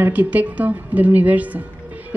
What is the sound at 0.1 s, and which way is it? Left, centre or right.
A woman's voice, right.